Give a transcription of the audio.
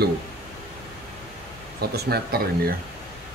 100 meter ini ya.